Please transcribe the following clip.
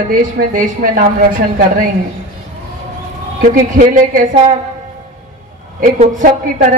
प्रदेश में, देश में नाम रोशन कर रही हैं, क्योंकि खेल एक ऐसा एक उत्सव की तरह।